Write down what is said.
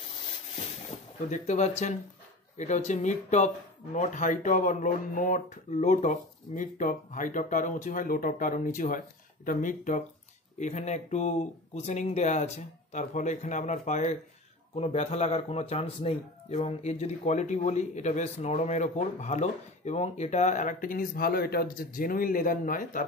তো দেখতে পাচ্ছেন এটা হচ্ছে mid top, not high top R not low top, mid top. High টপটা আরও উঁচু হয়, লো টপটা আরও নিচু হয়। এটা মিড টপ। এখানে একটু কুশনিং দেওয়া আছে, তার ফলে এখানে আপনার পায়ে কোনো ব্যথা লাগার কোনো চান্স নেই। এবং এর যদি কোয়ালিটি বলি, এটা বেশ নরমের ওপর ভালো। এবং এটা আর একটা জিনিস ভালো, এটা হচ্ছে জেনুইন লেদার নয়, তার।